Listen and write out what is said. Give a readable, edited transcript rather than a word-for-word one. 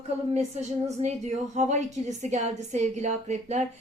Bakalım mesajınız ne diyor? Hava ikilisi geldi sevgili akrepler.